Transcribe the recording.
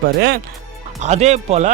அதே போல்.